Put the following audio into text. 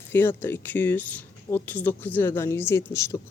Fiyatlar 239 liradan 179.